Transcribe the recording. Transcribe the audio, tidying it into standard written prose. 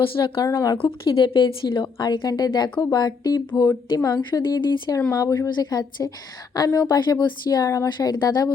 বসে, কারণ আমার খুব খিদে পেয়েছিল। আর এখানটায় দেখো বাটি ভর্তি মাংস দিয়ে দিয়েছে, আর মা বসে বসে খাচ্ছে, আমিও পাশে বসছি, আর আমার সাইড দাদা।